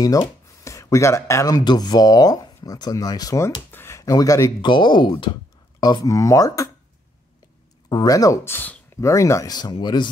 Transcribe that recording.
We got an Adam Duvall. That's a nice one. And we got a gold of Mark Reynolds. Very nice. And what is